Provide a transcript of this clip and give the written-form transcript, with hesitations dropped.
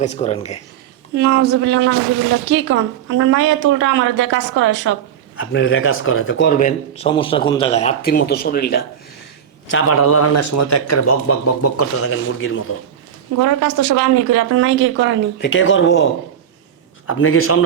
কাজ করেন কে? নাউজুবিল্লাহ নাউজুবিল্লাহ, কি কন? আপনার মাইয়া তো উল্টা আমার দিয়ে কাজ করায় সব। আপনার এটা কাজ করে তো করবেন, সমস্যা কোন জায়গায়? আত্মীর মতো শরীরটা, চাপাটা লড়ানোর সময় তো একেবারে বক বক বক বক করতে থাকেন মুরগির মতো। ঘরের কাজ তো সব আমি করি, আপনার মাইকে করানি। তো কে করবো? আপনি কি সম্রাট?